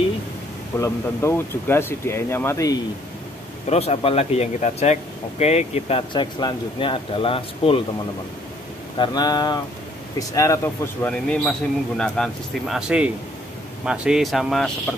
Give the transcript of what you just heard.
Belum tentu juga CDI-nya mati. Terus apalagi yang kita cek? Oke, kita cek selanjutnya adalah spool teman-teman. Karena Fish Air atau Fus One ini masih menggunakan sistem AC, masih sama seperti.